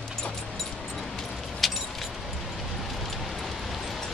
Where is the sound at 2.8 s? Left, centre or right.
Centre.